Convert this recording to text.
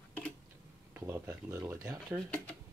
Pull out that little adapter.